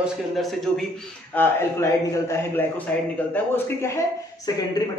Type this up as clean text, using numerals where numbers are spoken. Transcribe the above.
उसके अंदर से जो भी एल्कलॉइड निकलता है, ग्लाइकोसाइड निकलता है, वो उसके क्या है, सेकेंडरी।